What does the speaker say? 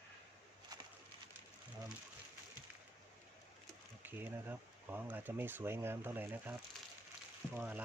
โอเคนะครับ ของอาจจะไม่สวยงามเท่าไหร่นะครับ เพราะว่า